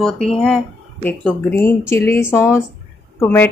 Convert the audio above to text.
होती हैं। एक तो green chilli sauce, tomato.